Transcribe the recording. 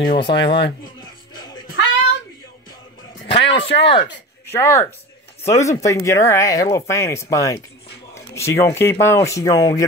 You want to say anything? Pound sharks! Sharks! Susan can get her ass, her little fanny spanked. She gonna keep on, she gonna get